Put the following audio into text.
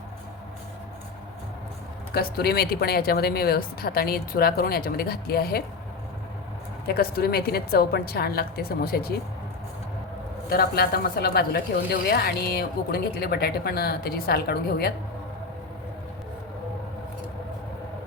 कस्तुरी मेथी पण याच्यामध्ये मी व्यवस्थित हाताने चुरा करून याच्यामध्ये घातली आहे. त्या कस्तुरी मेथीने चव पण छान लागते समोस्याची. तर आपला आता मसाला बाजूला ठेवून देऊया आणि उकडून घेतलेले बटाटे पण त्याची साल काढून घेऊयात.